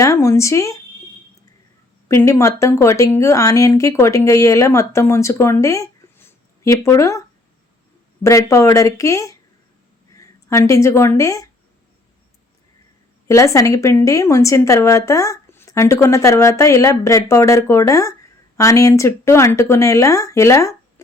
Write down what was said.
ముంచి పిండి మొత్తం కోటింగ్ ఆనియన్కి కోటింగ్ అయ్యేలా మొత్తం ముంచుకోండి. ఇప్పుడు బ్రెడ్ పౌడర్కి అంటించుకోండి. ఇలా శనగపిండి ముంచిన తర్వాత అంటుకున్న తర్వాత ఇలా బ్రెడ్ పౌడర్ కూడా ఆనియన్ చుట్టూ అంటుకునేలా ఇలా.